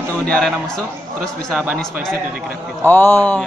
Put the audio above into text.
Itu di arena musuh, terus bisa banish Spoilseed dari grave gitu. Oh.